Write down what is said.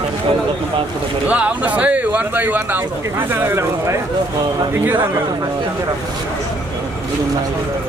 ल आउनुहोस् है, one by one आउनु।